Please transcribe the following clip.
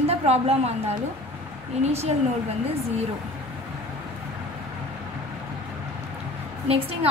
எந்த ப்ராப்ளமாக இருந்தாலும் இனிஷியல் நோட் வந்து 0. நெக்ஸ்ட் இங்கே.